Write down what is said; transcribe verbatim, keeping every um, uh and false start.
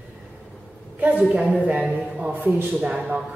Kezdjük el növelni a fénysugárnak.